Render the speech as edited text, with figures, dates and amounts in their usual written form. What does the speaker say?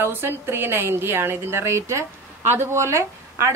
1390 ആണ് ഇതിന്റെ റേറ്റ്. അതുപോലെ.